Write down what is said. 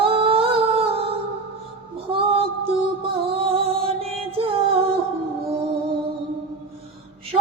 ভক্ত পানে চাহ।